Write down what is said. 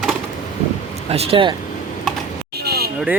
ಅಷ್ಟೇ ನೋಡಿ.